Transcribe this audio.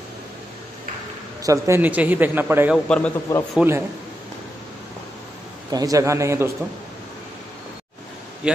चलते हैं नीचे ही देखना पड़ेगा, ऊपर में तो पूरा फुल है, कहीं जगह नहीं है दोस्तों। यह।